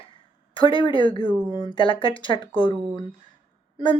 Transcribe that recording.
थोडे व्हिडिओ घेऊन त्याला कटछाट करून. नंतर.